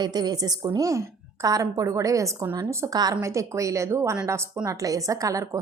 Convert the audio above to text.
అయితే వేసేసుకుని కారం పొడి కూడా వేసుకున్నాను. సో కారం అయితే ఎక్కువ వేయలేదు, 1.5 స్పూన్ అట్లా వేసా కలర్ కోసం.